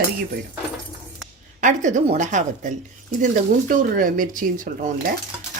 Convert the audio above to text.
கருகி போயிடும். அடுத்தது மிளகா வத்தல். இது இந்த குண்டூர் மிர்ச்சின்னு சொல்கிறோம்ல,